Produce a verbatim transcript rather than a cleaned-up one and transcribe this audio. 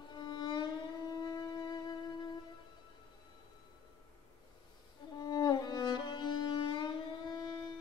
(no speech)